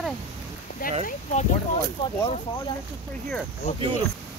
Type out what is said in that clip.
That side? Waterfall. Waterfall, yeah, just right here. Beautiful.